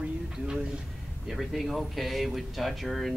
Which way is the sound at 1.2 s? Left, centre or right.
Centre.